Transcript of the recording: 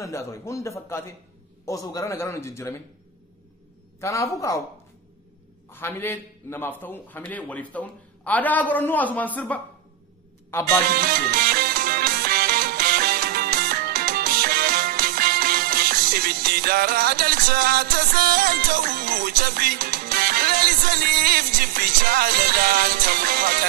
Danda'a ture hunda fakkaatee osoo garana garana jijjiiramin. Kanaafuu kaa'u hamilee namaaf ta'u, hamilee waliif ta'uun aadaa qorannoo asumaan sirba abbaa jibbuu. Ibiddi daaraa dalchaa tasaan ta'uu jabbi lalisaniif jibbi jaalalaan ta'uu.